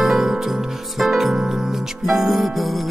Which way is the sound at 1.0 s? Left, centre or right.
Centre.